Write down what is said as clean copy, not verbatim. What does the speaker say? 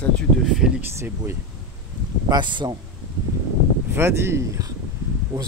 Statue de Félix Eboué, passant, va dire aux